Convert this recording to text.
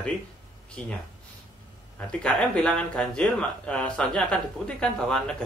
Q-nya. Nah, 3M bilangan ganjil selanjutnya akan dibuktikan bahwa